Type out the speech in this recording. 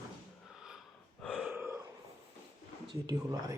যেটি হলো আরেক।